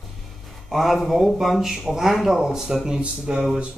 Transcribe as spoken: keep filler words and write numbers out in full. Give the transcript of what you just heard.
I have a whole bunch of handhelds that needs to go as